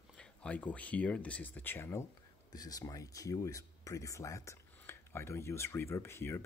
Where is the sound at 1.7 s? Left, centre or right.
Left.